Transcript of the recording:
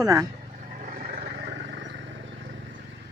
Na.